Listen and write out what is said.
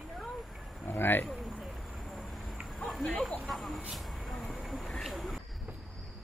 Alright.